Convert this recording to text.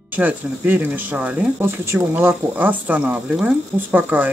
Тщательно перемешали, после чего молоко останавливаем, успокаиваем.